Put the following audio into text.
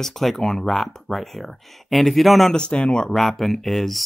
Just click on wrap right here. And if you don't understand what wrapping is,